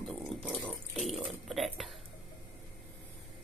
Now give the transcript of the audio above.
दूध और रोटी और ब्रेड।